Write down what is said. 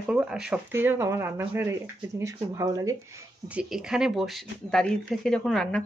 করবো। আর সবথেকে জানো তো আমার রান্নাঘরের একটা জিনিস খুব ভালো লাগে, যে এখানে বসে দাঁড়িয়ে থেকে যখন রান্না।